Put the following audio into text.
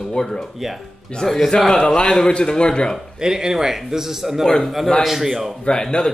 The Wardrobe. Yeah. You're talking about the Lion, the Witch, and the Wardrobe. Anyway, this is another trio. Right, another.